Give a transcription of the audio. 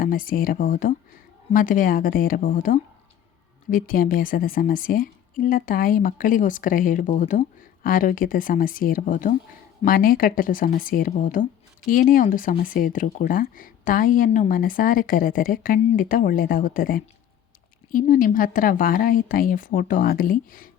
ಸಮಸ್ಯೆ ಇರಬಹುದು, ಮದುವೆ ಆಗದೇ ಇರಬಹುದು, ವಿದ್ಯಾಭ್ಯಾಸದ ಸಮಸ್ಯೆ, ಇಲ್ಲ ತಾಯಿ ಮಕ್ಕಳಿಗೋಸ್ಕರ ಹೇಳಬಹುದು, ಆರೋಗ್ಯದ ಸಮಸ್ಯೆ ಇರ್ಬೋದು, ಮನೆ ಕಟ್ಟಲು ಸಮಸ್ಯೆ ಇರ್ಬೋದು, ಏನೇ ಒಂದು ಸಮಸ್ಯೆ ಇದ್ದರೂ ಕೂಡ ತಾಯಿಯನ್ನು ಮನಸಾರೆ ಕರೆದರೆ ಖಂಡಿತ ಒಳ್ಳೆಯದಾಗುತ್ತದೆ. ಇನ್ನು ನಿಮ್ಮ ಹತ್ರ ವಾರಾಹಿ ತಾಯಿಯ ಫೋಟೋ ಆಗಲಿ.